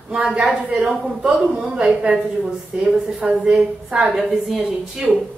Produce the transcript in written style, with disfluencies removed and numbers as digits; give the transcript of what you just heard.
Um H de verão com todo mundo aí perto de você, você fazer, sabe, a vizinha gentil.